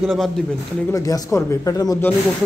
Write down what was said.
এগুলো বাদ দিবেন, তাহলে এগুলো গ্যাস করবে, পেটের মধ্যে অনেক ওষুধ।